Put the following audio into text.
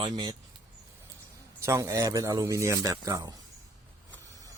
100 เมตร ช่องแอร์เป็นอลูมิเนียมแบบเก่า